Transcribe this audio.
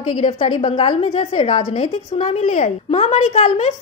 की गिरफ्तारी बंगाल में जैसे राजनीतिक सुनामी ले आई। महामारी काल में।